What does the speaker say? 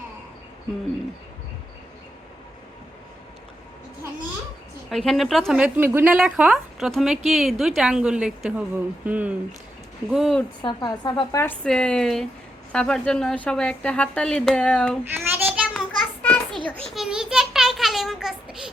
এখানে। ওইখানে প্রথমে তুমি গুনে লেখো। প্রথমে কি দুইটা আঙ্গুল লিখতে হবে। গুড। সাফা, সাফা পারছে। সাফার জন্য সবাই একটা হাততালি দাও। আমার এটা মুখস্থ ছিল, এই নিচেরটাই খালি মুখস্থ।